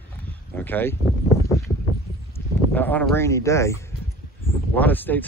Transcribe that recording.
Okay? Now, on a rainy day, a lot of states